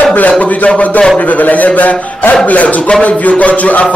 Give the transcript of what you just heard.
Eble kpovitɔwo ƒe dɔwɔƒe vevelia nye be eble dukɔmeviwo kɔ tso afɔ.